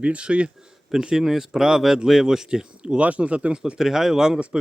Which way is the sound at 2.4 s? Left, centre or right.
Right.